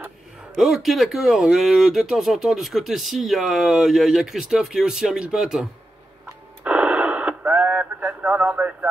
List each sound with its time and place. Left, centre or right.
0.6 s speech: centre
6.6 s radio: right